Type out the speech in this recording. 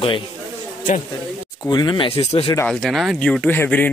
भाई चल। स्कूल में मैसेज तो ऐसे डालते हैं ना, due to heavy rain.